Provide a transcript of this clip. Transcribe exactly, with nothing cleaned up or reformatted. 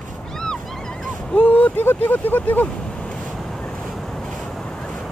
우, 뛰고 뛰고 뛰고 뛰고.